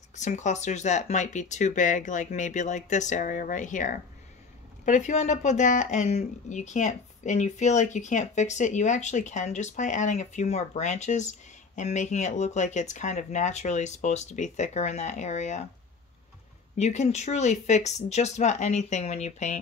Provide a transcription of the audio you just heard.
Some clusters that might be too big, like maybe like this area right here. But if you end up with that and you can't, and you feel like you can't fix it, you actually can just by adding a few more branches and making it look like it's kind of naturally supposed to be thicker in that area. You can truly fix just about anything when you paint.